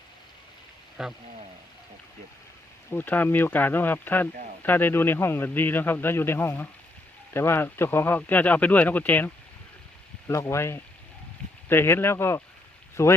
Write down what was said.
ครับ 5 6 7 โอ้ถ้ามีโอกาสนะครับ ถ้าได้ดูในห้องก็ดีนะครับ ถ้าอยู่ในห้องเนาะ แต่ว่าเจ้าของเขาน่าจะเอาไปด้วยเนาะกุญแจเนาะ ล็อกไว้ แต่เห็นแล้วก็สวย